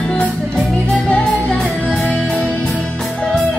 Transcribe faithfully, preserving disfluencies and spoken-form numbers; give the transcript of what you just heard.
Books and bring me the birds and the bees.